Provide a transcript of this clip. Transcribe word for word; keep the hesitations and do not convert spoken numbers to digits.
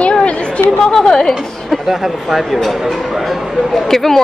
Euros is too much. I don't have a five euro. Give him one.